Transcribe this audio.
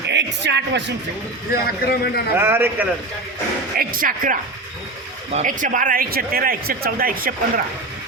108 Washim. हे 11 महिना. अरे colour. 111, 112, 113, 114, 115.